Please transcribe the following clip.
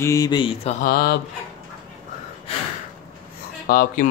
जी भाई साहब, आपकी।